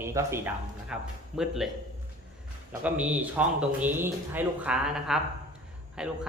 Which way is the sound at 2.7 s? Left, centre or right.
Centre.